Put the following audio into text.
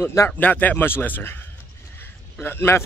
Not that much lesser. Matter of